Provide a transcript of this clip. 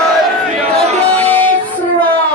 Jai Shriram.